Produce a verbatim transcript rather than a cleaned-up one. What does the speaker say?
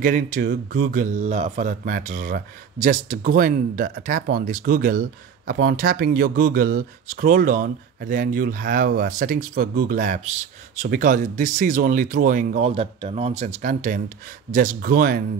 Get into Google uh, for that matter. Just go and uh, tap on this Google. Upon tapping your Google, scroll down, and then you'll have uh, settings for Google Apps. So because this is only throwing all that uh, nonsense content, just go and